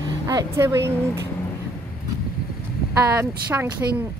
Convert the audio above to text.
Doing Shanklin.